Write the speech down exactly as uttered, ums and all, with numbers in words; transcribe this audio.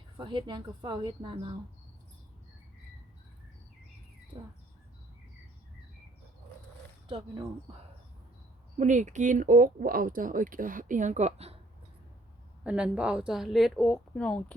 ฟ้าเฮ็ดหยังก็ฟ้าวเฮ็ดหน้าหนาว จ้า จ้าพี่น้อง มื้อนี้ green oak บ่เอาจ้าเอ้ยอิหยังก็ อันนั้นบ่เอาจ้า red oak พี่น้อง。